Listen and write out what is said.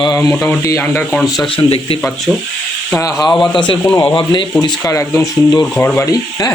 মোটামুটি under construction দেখতেই পাচ্ছ। হাওয়া বাতাসের কোনো অভাব নেই, পরিষ্কার একদম সুন্দর ঘর বাড়ি। হ্যাঁ।